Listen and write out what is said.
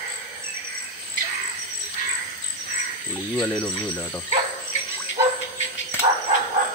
ഈ വലയിലൊന്നുമില്ല കേട്ടോ.